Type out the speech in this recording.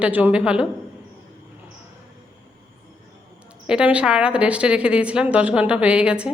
জমবে ভালো। এটা আমি সারা রাত রেস্টে রেখে দিয়েছিলাম, 10 ঘন্টা হয়ে গেছে।